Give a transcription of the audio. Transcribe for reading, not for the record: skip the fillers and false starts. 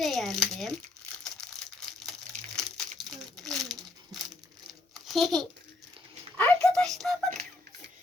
Beğendim. Arkadaşlar bakın.